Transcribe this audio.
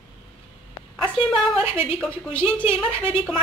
عسلامة، مرحبا بكم في كوجينتي، مرحبا بكم.